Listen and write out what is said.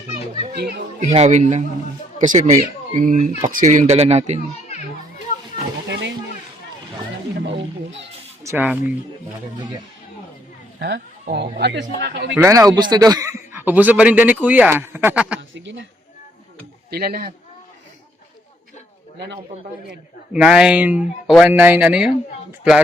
Ihawin lang. Kasi may yung paksiw yung dala natin. Okay na yun. Hindi na maubos. Sa amin. Ha? Oh, at least makakauwi Wala na, ubos na daw. Ubos na pa rin din ni Kuya. Ah, sige na. Pila lahat. Wala na akong pambayad. 9, 1, 9, ano yun? Plus.